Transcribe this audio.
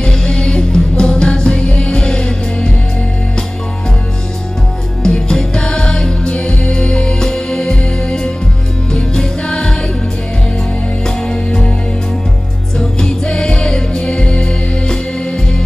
Ona żyje też. Nie pytaj mnie, nie pytaj mnie, co widzę w niej.